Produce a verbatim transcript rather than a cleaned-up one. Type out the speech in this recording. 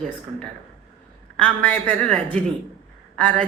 చేసుకుంటాడు. ఆ అమ్మాయి పేరు రజని. ఆ రజ.